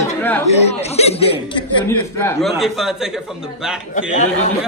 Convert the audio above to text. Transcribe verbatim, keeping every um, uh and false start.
Strap. You need a strap. Rocky trying to take it from the back here.